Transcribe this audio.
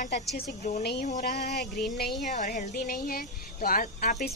अच्छे से ग्रो नहीं हो रहा है, ग्रीन नहीं है और हेल्दी नहीं है, तो आप इस।